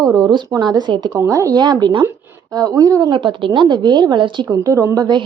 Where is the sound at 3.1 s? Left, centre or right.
Right.